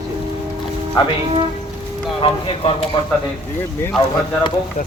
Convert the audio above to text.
আমি সংঘের কর্মকর্তাদের আহ্বান জানাবো।